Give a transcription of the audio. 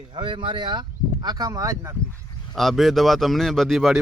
હવે મારે આ આખામાં આ જ નાખવી છે. આ બે દવા તમને બધી વાડી.